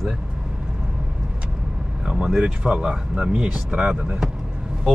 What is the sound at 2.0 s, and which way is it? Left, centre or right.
Speech, centre.